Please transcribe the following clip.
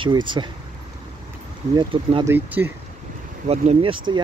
Мне тут надо идти в одно место. Я.